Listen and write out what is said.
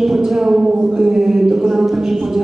Podziału, dokonano także podziału.